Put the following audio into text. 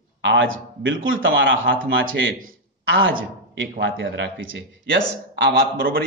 આજ બિલકુલ તમારા હાથમાં છે. આજ એક વાત યાદ રાખવી છે. યસ, આ વાત બરોબર.